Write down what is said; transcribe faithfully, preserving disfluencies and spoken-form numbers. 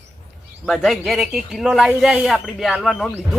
બધા ઘેર એક એક કિલો લાવી રહ્યા છે, આપણી બે હાલવા નોમ લીધું.